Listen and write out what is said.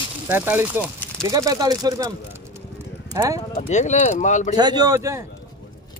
4500 बिका, 4500 रुपये में है। देख ले माल बढ़िया। छह जो हो जाए।